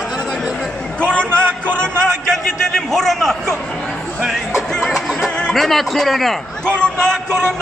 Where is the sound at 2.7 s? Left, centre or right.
Centre.